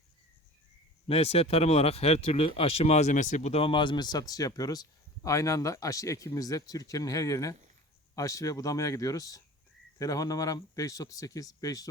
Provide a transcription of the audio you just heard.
MS Tarım olarak her türlü aşı malzemesi, budama malzemesi satışı yapıyoruz. Aynı anda aşı ekibimizle Türkiye'nin her yerine aşı ve budamaya gidiyoruz. Telefon numaram 538 500.